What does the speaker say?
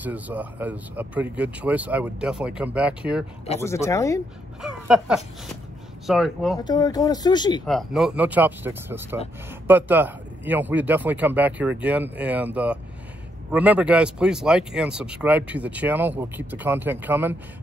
Is a pretty good choice. I would definitely come back here. This is Italian? Sorry, well, I thought we were going to sushi. No chopsticks this time. But, you know, we definitely come back here again. And remember, guys, please like and subscribe to the channel. We'll keep the content coming.